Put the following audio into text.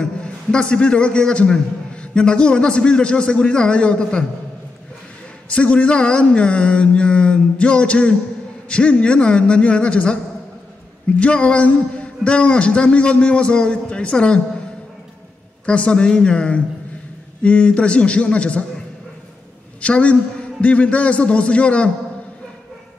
Ntasi vidrio ka kee kachi na. Ña ntakuva ntasi vidrio chi yo seguridad yo, tata. Seguridad ña yo chi xini na ñuu na kachi saa. Yo'o va nteo xintsa amigos míos so sara kasa na iin ña, iin traición xi'in na kachi saa. Xavi ntivi ntee so toso yo ra.